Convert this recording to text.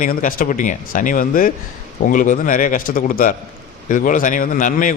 நீங்கள் வந்து கஷ்டப்பட்டீங்க. சனி வந்து உங்களுக்கு வந்து நிறைய கஷ்டத்தை கொடுத்தார். இதுபோல் சனி வந்து நன்மையை.